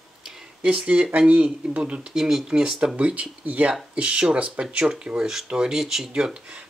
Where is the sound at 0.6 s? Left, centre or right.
Right.